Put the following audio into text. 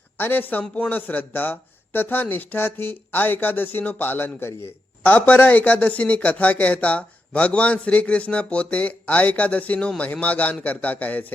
અને સંપૂર્ણ શ્રદ્ધા તથા નિષ્ઠાથી આ એકાદશીનું પાલન કરીએ. અપરા એકાદશીની કથા કહેતા ભગવાન શ્રી કૃષ્ણ પોતે આ એકાદશીનું મહિમાગાન કરતા કહે છે.